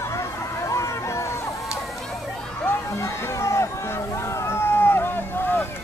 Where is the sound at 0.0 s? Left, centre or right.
Left.